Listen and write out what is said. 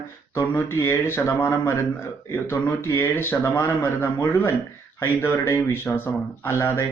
97% വരുന്ന മുഴുവൻ ഹൈന്ദവരുടെയും വിശ്വാസമാണ്. അല്ലാതെ.